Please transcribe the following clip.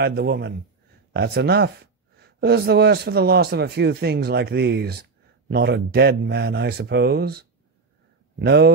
Cried the woman. "That's enough. Who's the worse for the loss of a few things like these? Not a dead man, I suppose?" "No.